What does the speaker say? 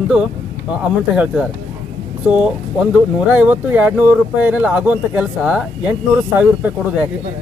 ಒಂದು ಅಮೌಂಟ್ ಹೇಳ್ತಿದ್ದಾರೆ. ಸೊ ಒಂದು 150-200 ರೂಪಾಯಿನಲ್ಲಿ ಆಗುವಂಥ ಕೆಲಸ 800-1000 ರೂಪಾಯಿ ಕೊಡೋದು ಯಾಕೆ?